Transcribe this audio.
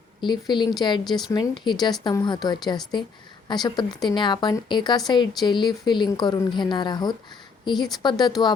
Lip फिलिंगची adjustment ही जास्त महत्त्वाची असते. अशा पद्धतीने आपण एका साईडचे लिप फिलिंग करून घेणार आहोत. हीच पद्धत.